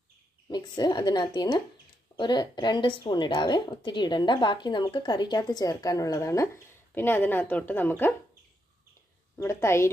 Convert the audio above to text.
Mix അതിനകത്ത് നിന്ന് ഒരു 2 സ്പൂൺ ഇടാവേ, ഒത്തിരി ഇടണ്ട, ബാക്കി നമുക്ക് കറിക്കകത്ത് ചേർക്കാനുള്ളതാണ്. പിന്നെ അതിനകത്തോട്ട് നമുക്ക് നമ്മുടെ തൈര്.